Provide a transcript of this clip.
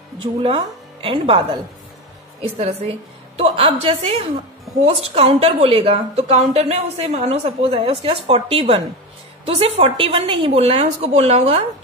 झूला एंड बादल, इस तरह से। तो अब जैसे होस्ट काउंटर बोलेगा तो काउंटर में उसे मानो सपोज आया उसके पास 41, तो उसे 41 नहीं बोलना है, उसको बोलना होगा।